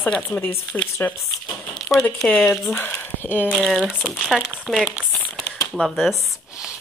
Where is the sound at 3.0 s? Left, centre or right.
Left.